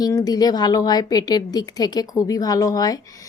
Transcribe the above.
হিং দিলে ভালো হয়, পেটের দিক থেকে খুবই ভালো হয়।